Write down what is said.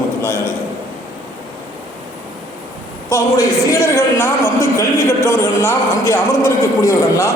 அலைஹி. இப்போ அவருடைய சீடர்கள்லாம் வந்து கல்வி கற்றவர்கள்லாம் அங்கே அமர்ந்திருக்கக்கூடியவர்கள்லாம்.